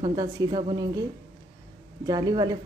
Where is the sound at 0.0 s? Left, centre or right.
Centre.